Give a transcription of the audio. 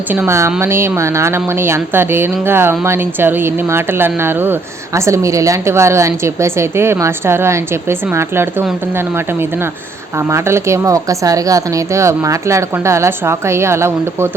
వచ్చిన మా అమ్మని మా నానమ్మని ఎంత దీనంగా అవమానించారు, ఎన్ని మాటలు అన్నారు, అసలు మీరు ఎలాంటి వారు అని చెప్పేసి అయితే మాస్టారు అని చెప్పేసి మాట్లాడుతూ ఉంటుందన్నమాట మిథున. ఆ మాటలకేమో ఒక్కసారిగా అతనైతే మాట్లాడకుండా అలా షాక్ అయ్యి అలా ఉండిపోతూ.